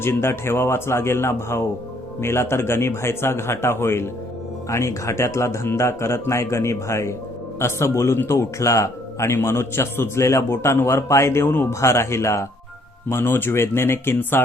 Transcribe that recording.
जिंदा ठेवावाच लागेल ना भाऊ, मेला तर गणीभाईचा घाटा होईल आणि घाट्यातला धंदा करत नाही गणीभाई. असं बोलून तो उठला आणि मनोजच्या सुजलेल्या बोटांवर पाय देऊन उभा राहिला. मनोज वेदनेने.